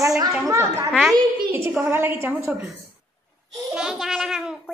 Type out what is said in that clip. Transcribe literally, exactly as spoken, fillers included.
ଲାଗି ଚାହୁଁଛ? କିଛି କହିବା ଲାଗି ଚାହୁଁଛ କି? मैं जहाँ रहा हूँ।